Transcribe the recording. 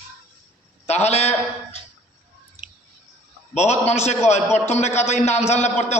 তাহলে বহুত মানুষে কয় প্রথম রেখাতে ইন্না আনজালনা পড়তে।